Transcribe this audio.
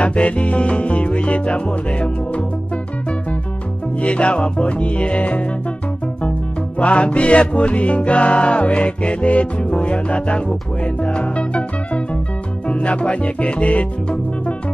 Mbeli wiyita mulembo yila wambonie wambie kulinga wekeletu yona tangu kwenda na kwanyekeletu.